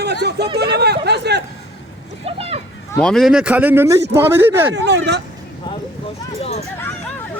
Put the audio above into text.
Çok top oynama. Pas ver. Muhammed Eymen kalenin önüne git Muhammed Eymen. Orada.